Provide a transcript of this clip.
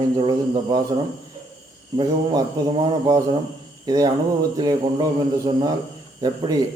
அமைந்துள்ளது இந்த பாசனம். மிகவும் அற்புதமான பாசனம். இதை அனுபவத்திலே கொண்டோம் என்று சொன்னால் எப்படி